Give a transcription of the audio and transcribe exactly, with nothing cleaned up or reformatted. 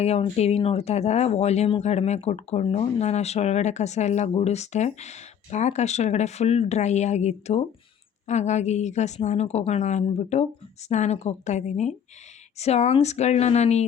ಅವ್ನು T V ನೋಡ್ತಾ ಇದ್ದ, ವಾಲ್ಯೂಮ್ ಕಡಿಮೆ ಕೊಟ್ಕೊಂಡು. ನಾನು ಅಷ್ಟರೊಳಗಡೆ ಕಸ ಎಲ್ಲ ಗುಡಿಸ್ದೆ. ಬ್ಯಾಕ್ ಅಷ್ಟರೊಳಗಡೆ ಫುಲ್ ಡ್ರೈ ಆಗಿತ್ತು. ಹಾಗಾಗಿ ಈಗ ಸ್ನಾನಕ್ಕೆ ಹೋಗೋಣ ಅಂದ್ಬಿಟ್ಟು ಸ್ನಾನಕ್ಕೆ ಹೋಗ್ತಾಯಿದ್ದೀನಿ. ಸಾಂಗ್ಸ್ಗಳನ್ನ ನಾನು.